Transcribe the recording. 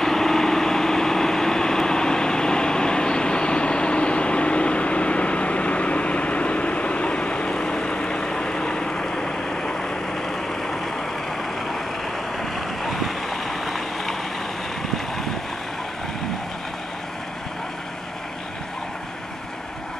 (no speech)